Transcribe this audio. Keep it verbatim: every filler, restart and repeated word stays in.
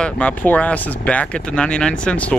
My poor ass is back at the ninety-nine cent store.